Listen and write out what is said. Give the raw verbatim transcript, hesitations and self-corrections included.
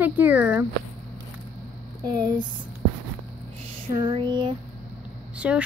Figure is Shuri. So.